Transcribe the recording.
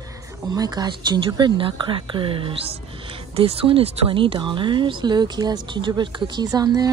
Oh my gosh, gingerbread nutcrackers. This one is $20. Look, he has gingerbread cookies on there.